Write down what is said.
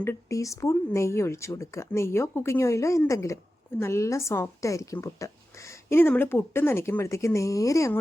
2 teaspoon നെയ്യ് ഒഴിച്ചു കൊടുക്കുക. നെയ്യോ കുക്കിംഗ് ഓയിലോ എന്തെങ്കിലും. നല്ല സോഫ്റ്റായിരിക്കും പുട്ട്. ഇനി നമ്മൾ പുട്ട് നനയ്ക്കുമ്പോഴത്തേക്ക് നേരെ അങ്ങോട്ട്.